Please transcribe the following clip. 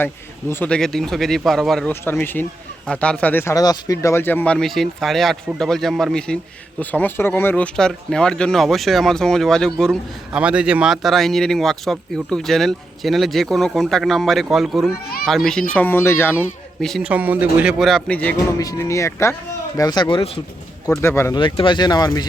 200 থেকে 300 KG per over roaster machine, আর তার সাথে 10.5 fit double chamber machine, 8.5 foot double chamber machine. তো সমস্ত রকমের রোস্টার নেওয়ার জন্য অবশ্যই আমার সঙ্গে যোগাযোগ করুন। আমাদের যে মা তারা ইঞ্জিনিয়ারিং ওয়ার্কশপ ইউটিউব চ্যানেলে যে কোনো কন্ট্যাক্ট নাম্বারে কল করুন আর মেশিন সম্বন্ধে জানুন। মেশিন সম্বন্ধে বুঝে পড়ে আপনি যে কোনো মেশিন নিয়ে একটা ব্যবসা করতে পারেন। তো দেখতে পাচ্ছেন আমার মেশিন।